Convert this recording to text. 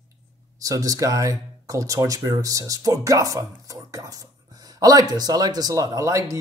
So this guy called Torchbearer says, "For Gotham, for Gotham." I like this. I like this a lot. I like